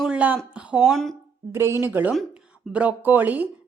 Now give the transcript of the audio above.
ഉള്ള whole ഗ്രെയിനുകളും broccoli,